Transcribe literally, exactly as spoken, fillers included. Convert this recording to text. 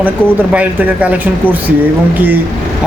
অনেক কবুতর বাইরে থেকে কালেকশন করছি এবং কি।